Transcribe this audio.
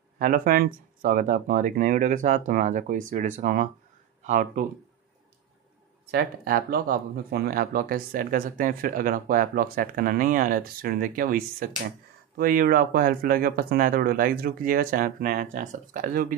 Hello friends, स्वागत है आपका हमारे एक नई वीडियो के साथ। तो मैं आज आपको इस वीडियो से सिखाऊंगा how to set app lock. आप अपने फ़ोन में ऐप लॉक कैसे सेट कर सकते हैं। फिर अगर आपको app lock set करना नहीं आ रहा है तो इस वीडियो देखिए वही सीख सकते हैं। तो ये वीडियो आपको हेल्पफुल लगे, पसंद आए तो वीडियो लाइक जरूर कीजिएगा, चैनल पर नया चैनल सब्सक्राइब जरूर कीजिएगा।